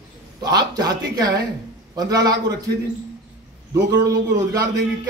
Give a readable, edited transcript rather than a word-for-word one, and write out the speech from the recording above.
तो आप चाहते क्या हैं? 15 लाख और अच्छे दिन, 2 करोड़ लोगों को रोजगार देंगे।